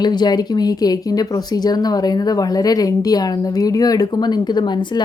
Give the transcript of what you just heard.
നിങ്ങൾ വിചാരിക്കും ഈ കേക്കിന്റെ പ്രൊസീജിയർ എന്ന് പറയുന്നത് വളരെ ലെങ്തിയാണെന്ന്. വീഡിയോ എടുക്കുമ്പോൾ നിങ്ങൾക്കിത് മനസ്സിലാവും.